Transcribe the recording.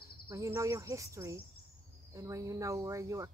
When you know your history and when you know where you are.